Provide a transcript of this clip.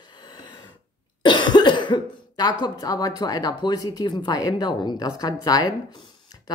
Da kommt es aber zu einer positiven Veränderung. Das kann sein,